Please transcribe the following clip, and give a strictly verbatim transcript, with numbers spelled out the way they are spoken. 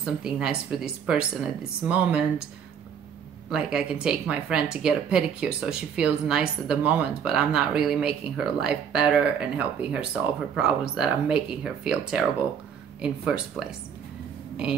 Something nice for this person at this moment. Like I can take my friend to get a pedicure so she feels nice at the moment, but I'm not really making her life better and helping her solve her problems that I'm making her feel terrible in first place.